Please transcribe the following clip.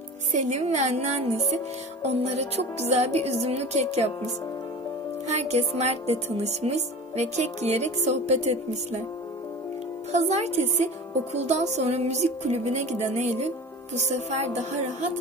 Selim ve anneannesi onlara çok güzel bir üzümlü kek yapmış. Herkes Mert'le tanışmış ve kek yiyerek sohbet etmişler. Pazartesi okuldan sonra müzik kulübüne giden Eylül bu sefer daha rahat.